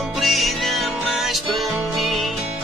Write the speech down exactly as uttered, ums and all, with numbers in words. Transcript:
Brilha mais para mim.